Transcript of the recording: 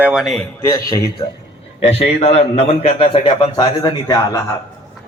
दुर्दैवाने ते शहीद झाले. या शहीदाला नमन करण्यासाठी आपण सारेजण इथे आला आहात.